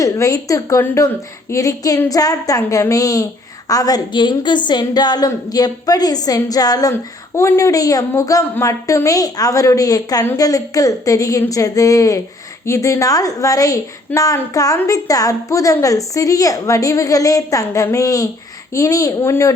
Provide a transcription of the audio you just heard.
வைத்து கொண்டும் இருக்கின்றார் தங்கமே. அவர் எங்கு சென்றாலும் எப்படி சென்றாலும் உன்னுடைய முகம் மட்டுமே அவருடைய கண்களுக்கு தெரிகின்றது. இது நாள் வரை நான் காண்பித்த அற்புதங்கள் சிறிய வடிவுகளே தங்கமே. இனி உன்னுடைய